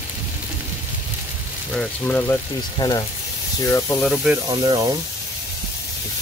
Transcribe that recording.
Alright, so I'm gonna let these kind of sear up a little bit on their own.